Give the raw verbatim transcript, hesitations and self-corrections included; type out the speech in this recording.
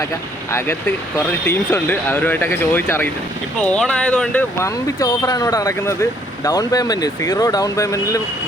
അകത്ത് കുറച്ച് ടീംസ് ഉണ്ട്, അവരുമായിട്ടൊക്കെ ചോദിച്ചറിയിച്ചു. ഇപ്പോൾ ഓൺ ആയതുകൊണ്ട് വമ്പിച്ച ഓഫറാണ് ഇവിടെ നടക്കുന്നത്. Down payment zero down പേയ്മെന്റിൽ.